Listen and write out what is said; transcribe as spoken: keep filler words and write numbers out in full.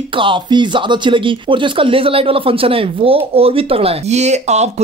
काफी ज्यादा अच्छी लगी। और जो इसका लेजर लाइट वाला फंक्शन है वो और भी तगड़ा है, ये आप।